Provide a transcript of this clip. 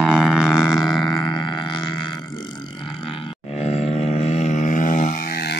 (no speech)